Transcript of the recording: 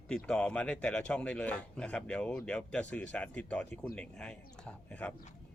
ติดต่อมาได้แต่ละช่องได้เลยนะครับ เดี๋ยวจะสื่อสารติดต่อที่คุณเหน่งให้ ครับ นะครับ